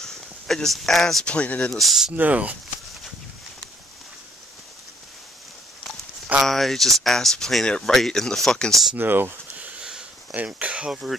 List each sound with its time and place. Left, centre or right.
0.0 s a sound: centre
1.2 s speech: centre
1.7 s speech: centre
2.1 s speech: right
6.4 s speech: centre
8.9 s speech: right
9.6 s sniff: centre
10.3 s speech: right
10.9 s speech: centre